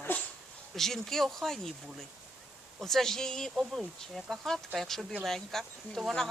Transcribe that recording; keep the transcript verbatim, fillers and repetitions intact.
Жінки охайні були. Оце ж її обличчя. Яка хатка, якщо біленька, то вона.